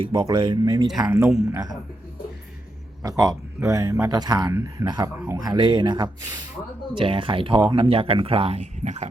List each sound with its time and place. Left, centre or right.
0.0 s speech: centre
3.0 s speech: centre